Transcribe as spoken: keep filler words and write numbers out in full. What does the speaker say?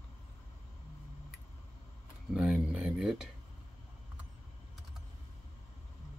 Nine nine eight.